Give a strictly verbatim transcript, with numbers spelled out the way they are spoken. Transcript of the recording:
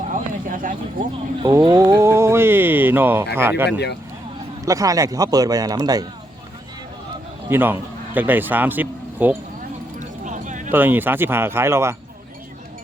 เอาเนี่ยเอาสามสิบหก โอ้ยนอพลาดกัน ราคาแรกที่เขาเปิดไว้นั่นแหละมันได้ พี่น้องอยากได้สามสิบหก ตอนนี้สามสิบห้าขายเราวะ